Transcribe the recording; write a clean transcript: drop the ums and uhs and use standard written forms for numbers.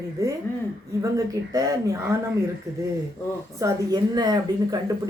இது இவங்க கிட்ட ஞானம் இருக்குது. ஸோ அது என்ன அப்படின்னு கண்டுபிடி.